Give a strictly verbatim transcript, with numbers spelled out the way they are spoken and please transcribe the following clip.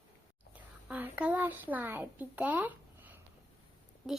Arkadaşlar, bir de diş